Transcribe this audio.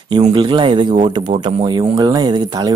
இவங்களுக்கெல்லாம் எதுக்கு ஓட்டு போட்டோமோ, இவங்களெல்லாம் எதுக்கு தலைவர்.